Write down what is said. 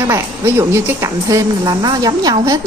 Các bạn, ví dụ như cái cạnh thêm là nó giống nhau hết.